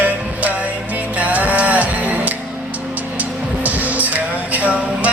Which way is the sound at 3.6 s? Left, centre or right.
Right.